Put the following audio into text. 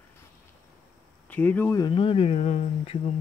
제주 연어리는 지금.